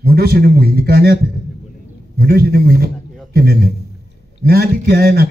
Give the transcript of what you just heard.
Mũndũ ũcio nĩ mũini kana nĩ atĩa? Mũndũ ũcio nĩ mũini na kĩo kĩnene na andĩke ena.